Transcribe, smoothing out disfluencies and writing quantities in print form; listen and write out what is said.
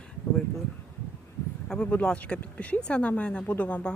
Виплив. А ви, будь ласка, підпишіться на мене, буду вам багато.